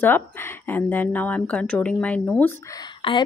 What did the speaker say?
Up, and then now I'm contouring my nose. I have